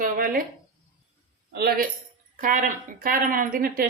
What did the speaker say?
అలాగే కారం మనం తినే టేస్ట్.